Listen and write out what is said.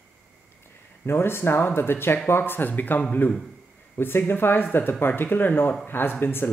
Notice now that the checkbox has become blue, which signifies that the particular note has been selected.